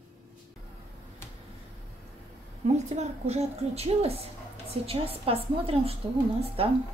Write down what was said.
Мультиварка уже отключилась. Сейчас посмотрим, что у нас там.